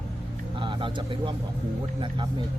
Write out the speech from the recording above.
เราจะไปร่วมออกบูธนะครับใน